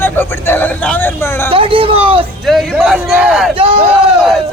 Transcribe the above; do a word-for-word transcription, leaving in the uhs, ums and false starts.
ಬಿಡ್ತಾ ಇಲ್ಲ, ನಾವೇನ್ ಮಾಡೋಣ? ಜೈ ಡಿ ಬಾಸ್! ಜೈ ಬಾಸ್! ಜೈ!